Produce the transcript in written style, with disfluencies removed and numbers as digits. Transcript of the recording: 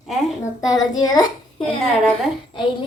Nostalgia. എന്നാടാ അത്? അതില്.